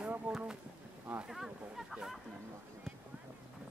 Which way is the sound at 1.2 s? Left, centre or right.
Centre.